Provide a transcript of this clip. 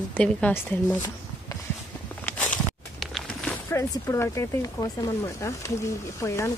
పెద్దవి కాస్తాయి అన్నమాట. ఫ్రెండ్స్ ఇప్పుడు వరకు అయితే ఇవి కోసామన్నమాట. ఇవి పోయడానికి.